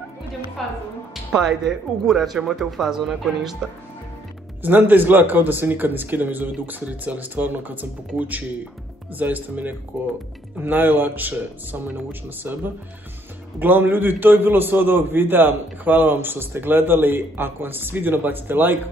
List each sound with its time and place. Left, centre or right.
0.6 s speech: centre
4.6 s a man's voice: right